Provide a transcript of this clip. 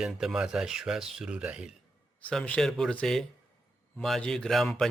माझा श्वास सुरू राहील. समशेरपूरचे माजी ग्रामपंचायत.